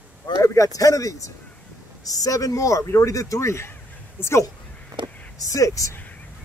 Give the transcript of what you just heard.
All right, we got 10 of these. 7 more. We already did 3. Let's go. 6.